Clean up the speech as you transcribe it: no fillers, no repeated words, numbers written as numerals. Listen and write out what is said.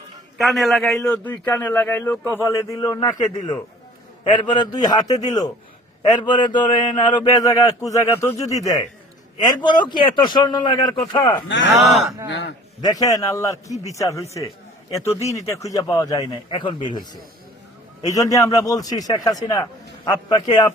কানে লাগাইলো, দুই কানে লাগাইলো, কপালে দিল, নাকে দিল, এরপরে দুই হাতে দিল, এরপরে ধরেন আরো বেজাগা কুজাগা তো যদি দেয়, এরপরেও কি এত স্বর্ণ লাগার কথা? দেখেন আল্লাহর কি বিচার হয়েছে, এতদিন এটা খুঁজে পাওয়া যায় না, এখন বের হয়েছে। এই জন্য আমরা বলছি শেখ হাসিনা আপনাকে।